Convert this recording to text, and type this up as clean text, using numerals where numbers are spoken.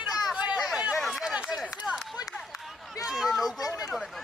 Jeden, jeden, jeden, jeden. Pojďme. Jestli je no go nebo ne?